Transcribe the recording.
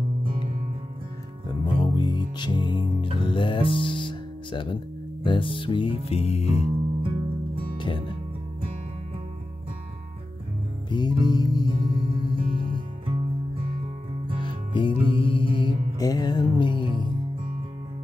The more we change, the less, 7, less we fear. 10. Believe, believe in me.